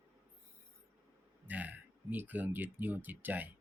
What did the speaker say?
นะ มีเครื่องยึดเหนี่ยวจิตใจ